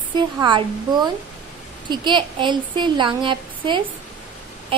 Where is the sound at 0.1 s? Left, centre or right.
Centre.